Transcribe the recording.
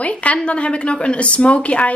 En dan heb ik nog een smoky eye.